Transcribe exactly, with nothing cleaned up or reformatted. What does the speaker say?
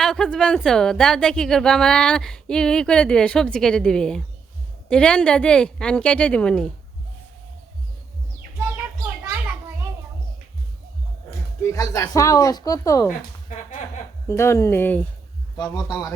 দাও খুঁজবানছো, দাও দেখি করবো আমার ই ই করে দিবে, সবজি কেটে দিবে। রেন্দা দে, আমি কেটে দিব নি। তুই খালি যাস। সাহস কত দর নেই। তোর মত আমার।